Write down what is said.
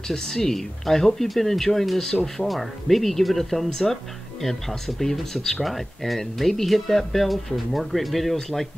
To see. I hope you've been enjoying this so far. Maybe give it a thumbs up and possibly even subscribe. And maybe hit that bell for more great videos like